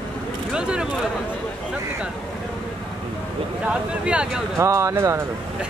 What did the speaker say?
You also remove सब निकालो। शार्दुल भी आ गया उधर। हाँ आने दो, आने दो।